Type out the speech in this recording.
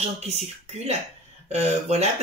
qui circule. Voilà.